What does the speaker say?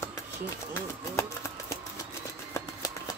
She ain't.